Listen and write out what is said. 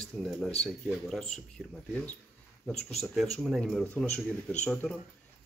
Στην λαρισαϊκή αγορά, στους επιχειρηματίες, να τους προστατεύσουμε, να ενημερωθούν όσο γίνεται περισσότερο.